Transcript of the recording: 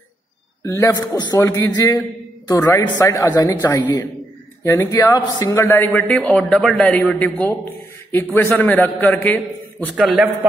Left को solve कीजिए तो राइट साइड आ जानी चाहिए। यानी कि आप सिंगल डेरिवेटिव और डबल डेरिवेटिव को इक्वेशन में रख करके उसका लेफ्ट।